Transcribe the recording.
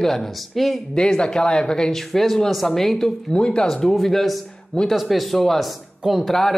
Veganas. E desde aquela época que a gente fez o lançamento, muitas dúvidas, muitas pessoas contrárias.